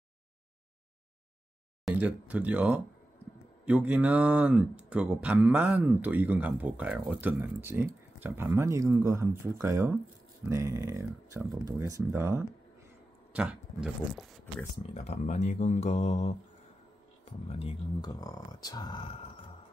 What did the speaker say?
이제 드디어 여기는 그거 반만 또 익은 거 한번 볼까요? 어떻는지. 자, 반만 익은 거 한번 볼까요? 네, 자, 한번 보겠습니다. 자, 이제 보겠습니다. 반만 익은 거, 반만 익은 거. 자.